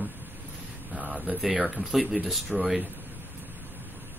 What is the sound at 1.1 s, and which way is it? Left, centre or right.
Speech, right.